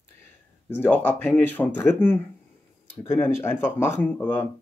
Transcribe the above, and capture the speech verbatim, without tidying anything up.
Wir sind ja auch abhängig von Dritten. Wir können ja nicht einfach machen, aber